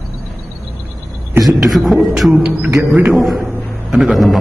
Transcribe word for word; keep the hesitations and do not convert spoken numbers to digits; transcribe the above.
Is it difficult to get rid of?